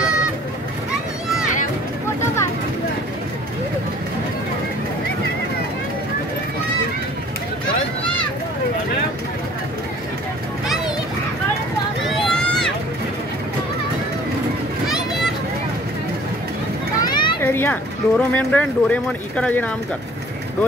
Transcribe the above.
એ રિયા, ડોરોમેન રે, ડોરેમોન ઈકડા જઈને આમ કર.